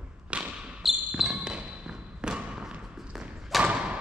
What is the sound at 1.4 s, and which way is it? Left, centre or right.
Basketball bounce, right.